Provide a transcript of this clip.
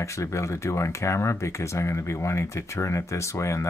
Actually be able to do on camera because I'm going to be wanting to turn it this way and